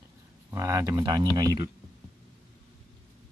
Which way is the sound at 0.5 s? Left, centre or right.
Centre.